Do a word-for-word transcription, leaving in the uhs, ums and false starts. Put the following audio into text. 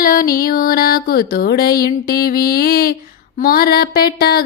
నీవు నాకు తోడయుంటివి, మొరపెట్ట.